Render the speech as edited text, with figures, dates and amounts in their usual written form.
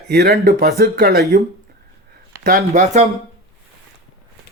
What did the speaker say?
இரண்டு பசுக்களையும் தன் வசம்.